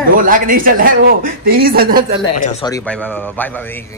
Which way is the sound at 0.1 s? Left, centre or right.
Right.